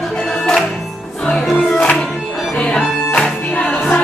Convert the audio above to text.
Soy orgulloso de mi bandera.